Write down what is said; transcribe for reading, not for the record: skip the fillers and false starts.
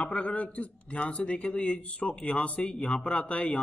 पर अगर एक चीज ध्यान से देखें तो ये स्टॉक यहाँ से यहाँ पर आता है, यहाँ।